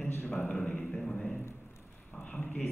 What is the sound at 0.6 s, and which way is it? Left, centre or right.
Speech, centre.